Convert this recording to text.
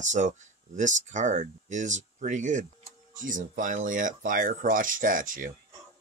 So this card is pretty good. Jeez, and finally at Firecrotch Statue.